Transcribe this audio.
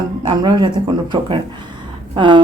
আমরাও যাতে কোনো প্রকার।